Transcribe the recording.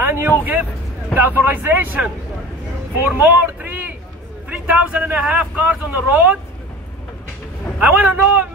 And you give the authorization for more 3,000 and a half cars on the road? I want to know.